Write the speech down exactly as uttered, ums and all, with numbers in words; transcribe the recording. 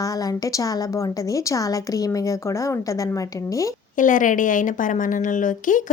చాలా అంటే చాలా బాగుంటుంది, చాలా క్రీమీగా కూడా ఉంటుంది అనమాట అండి. ఇలా రెడీ అయిన పరమాన్నంలోకి.